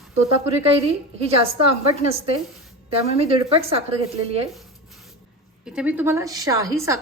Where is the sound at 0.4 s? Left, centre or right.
Right.